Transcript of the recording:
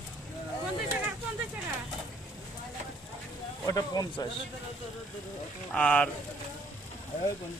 50 টাকা, 50 টাকা। ওটা 50। আর।